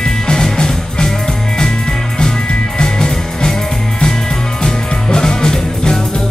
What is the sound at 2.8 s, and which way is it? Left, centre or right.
Music, left.